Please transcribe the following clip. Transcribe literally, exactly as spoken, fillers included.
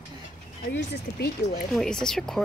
I use this to beat you with. Wait, is this recording?